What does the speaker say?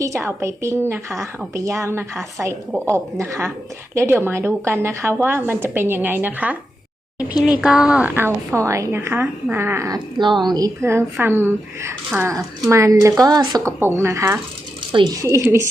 ที่จะเอาไปปิ้งนะคะ เอาไปย่างนะคะ ใส่เตาอบนะคะ แล้วเดี๋ยวมาดูกันนะคะว่ามันจะเป็นยังไงนะคะ พี่ลีก็เอาฟอยล์นะคะ มาลองเพื่อความ มันแล้วก็สกปรกนะคะเอ้ยไม่